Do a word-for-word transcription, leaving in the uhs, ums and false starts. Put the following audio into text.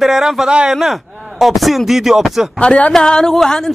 Dareeraan fadaayana obsi indiidi obsa. Aryaadhaha, anigu waxaan.